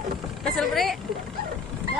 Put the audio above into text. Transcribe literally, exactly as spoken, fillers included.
Kesel, Pri.